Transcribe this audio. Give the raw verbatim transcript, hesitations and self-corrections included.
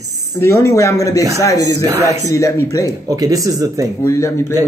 The only way I'm gonna be excited is if you actually let me play. Okay, this is the thing. Will you let me play?